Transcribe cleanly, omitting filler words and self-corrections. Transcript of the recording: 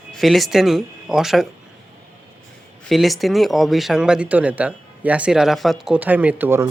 ফিলিস্তিনি অবিসংবাদিত নেতা ইয়াসির আরাফাত কোথায় মৃত্যুবরণ?